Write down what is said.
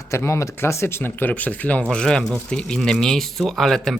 Termometr klasyczny, który przed chwilą włożyłem, był w innym miejscu, ale ten